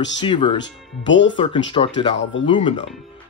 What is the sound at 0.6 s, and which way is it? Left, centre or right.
Speech, left.